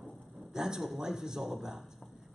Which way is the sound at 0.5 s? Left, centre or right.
Centre.